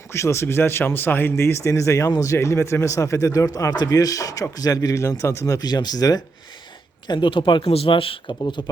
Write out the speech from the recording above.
Kuşadası Güzelçamlı sahilindeyiz. Denize yalnızca 50 metre mesafede 4+1 çok güzel bir villanın tanıtımını yapacağım sizlere. Kendi otoparkımız var. Kapalı otopark.